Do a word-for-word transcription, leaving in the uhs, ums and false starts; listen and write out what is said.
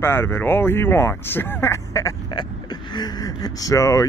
out of it, all he wants. So.